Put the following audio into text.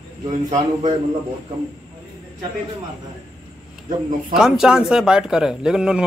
जो इंसानों पे मतलब बहुत कम चपे पे मारता है, जब नुकसान कम चांस है बाइट करे, लेकिन।